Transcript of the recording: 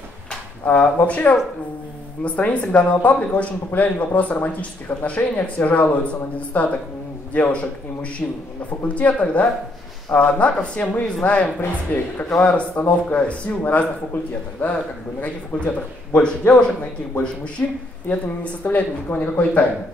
Вообще, на страницах данного паблика очень популярен вопрос о романтических отношениях, все жалуются на недостаток девушек и мужчин на факультетах, да. Однако все мы знаем, в принципе, какова расстановка сил на разных факультетах, да, как бы на каких факультетах больше девушек, на каких больше мужчин, и это не составляет ни для кого никакой тайны.